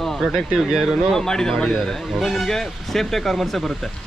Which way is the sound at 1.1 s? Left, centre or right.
Centre.